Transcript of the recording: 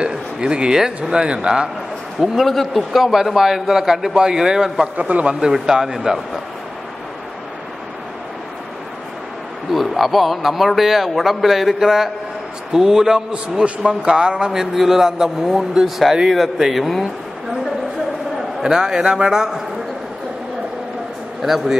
இதுக்கு ஏன் சொன்னாங்கன்னா, உங்களுக்கு துக்கம் வருமா இருந்தால் கண்டிப்பாக இறைவன் பக்கத்தில் வந்து விட்டான் என்று அர்த்தம். இது ஒரு அப்போ நம்மளுடைய உடம்பில் இருக்கிற ஸ்தூலம் சூஷ்மம் காரணம் என்று சொல்லுற அந்த மூன்று சரீரத்தையும் என்ன மேடம் என்ன புரிய?